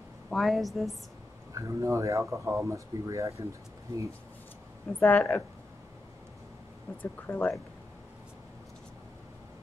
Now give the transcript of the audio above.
Why is this? I don't know. The alcohol must be reacting to the paint. Is that a... That's acrylic.